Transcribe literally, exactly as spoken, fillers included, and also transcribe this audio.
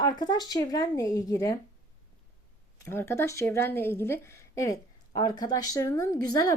Arkadaş çevrenle ilgili, arkadaş çevrenle ilgili evet, arkadaşlarının güzel.